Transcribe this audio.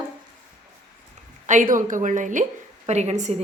5 ಅಂಕಗಳನ್ನ ಇಲ್ಲಿ ಪರಿಗಣಿಸಿದ್ದೀನಿ.